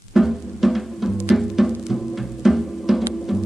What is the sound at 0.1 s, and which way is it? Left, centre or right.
Music, centre.